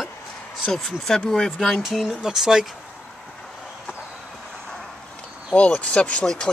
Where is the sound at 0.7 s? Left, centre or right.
Centre.